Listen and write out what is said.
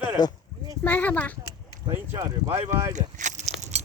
Merhaba. Dayın çağırıyor. Bay bay de.